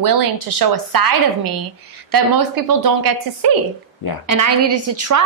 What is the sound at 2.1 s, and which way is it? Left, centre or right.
A woman's voice, right.